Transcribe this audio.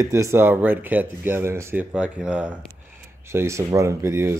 Get this Redcat together and see if I can show you some running videos.